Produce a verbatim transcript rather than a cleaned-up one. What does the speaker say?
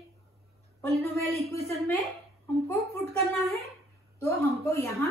Polynomial equation में हमको put करना है, तो हमको यहाँ।